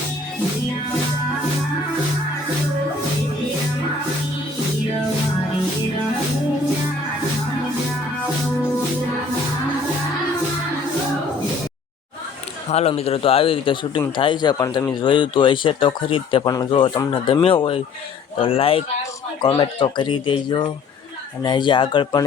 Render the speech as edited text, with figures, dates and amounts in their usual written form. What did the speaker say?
હાલો મિત્રો, તો આવી રીતે શૂટિંગ થાય છે, પણ તમે જોયું તો હશે તો ખરી જ તે, પણ જો તમને ગમ્યો હોય તો લાઈક કોમેન્ટ તો કરી દેજો અને હજી આગળ પણ.